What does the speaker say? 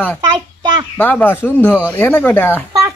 চারটা। বাবা সুন্দর। এখানে কয়টা?